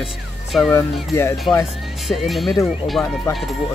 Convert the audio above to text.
So yeah, advice, sit in the middle or right in the back of the water.